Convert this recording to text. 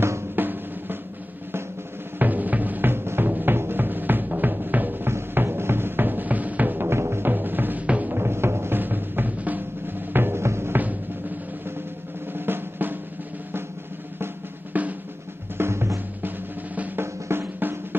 (no speech)